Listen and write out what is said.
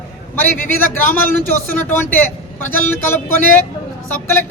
మరి వివిధ గ్రామాల నుంచి వస్తున్నటువంటి ప్రజలను కలుపుకొని సబ్ కలెక్టర్.